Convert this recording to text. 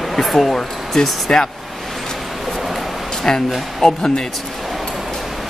Before this step and open it.